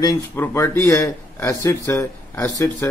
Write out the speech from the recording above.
Property है, assets है, assets है।